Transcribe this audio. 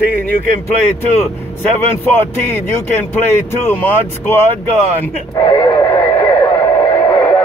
You can play too. 714, you can play too. Mod Squad gone.